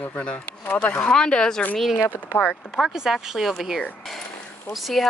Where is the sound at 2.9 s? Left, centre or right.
Centre.